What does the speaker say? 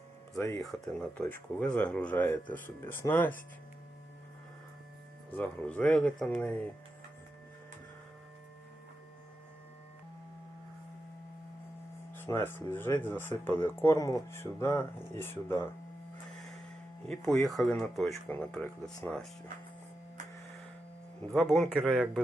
Заїхати на точку. Ви загружаєте собі снасть, загрузили там неї. Снасть лежить, засипали корму сюди і сюди. І поїхали на точку, наприклад, снастю. Два бункери якби.